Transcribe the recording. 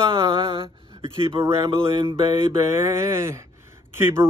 Keep a rambling, baby. Keep a